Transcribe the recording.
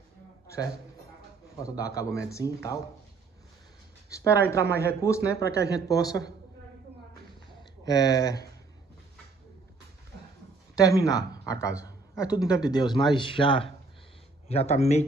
Certo? Falta dar um acabamentozinho e tal. Esperar entrar mais recursos, né? Para que a gente possa terminar a casa. É tudo no tempo de Deus, mas já tá meio.